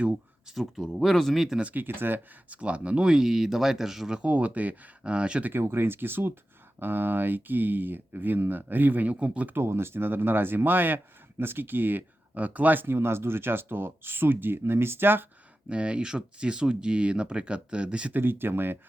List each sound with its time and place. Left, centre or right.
0.5 s speech: centre
1.8 s speech: right
2.5 s speech: right
3.0 s speech: centre
4.2 s speech: right
5.0 s speech: right
5.5 s speech: right
9.1 s speech: right
9.6 s speech: right
12.8 s speech: right
15.7 s speech: right
18.1 s speech: right